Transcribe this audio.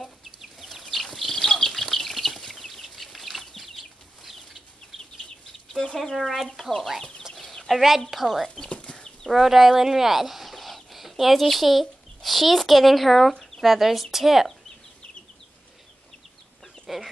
This is a red pullet. A red pullet. Rhode Island Red. And as you see, she's getting her feathers too. And